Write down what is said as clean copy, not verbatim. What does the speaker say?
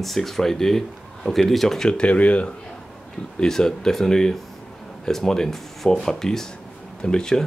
6 Friday. Okay, this Yorkshire Terrier is definitely has more than 4 puppies. Temperature.